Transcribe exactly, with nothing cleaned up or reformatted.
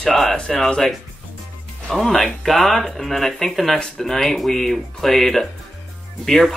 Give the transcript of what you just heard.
To us. And I was like, oh my god. And then I think the next night we played beer